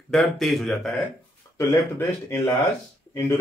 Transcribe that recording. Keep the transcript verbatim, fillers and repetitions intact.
दर्द तेज हो जाता है। तो left breast enlarge.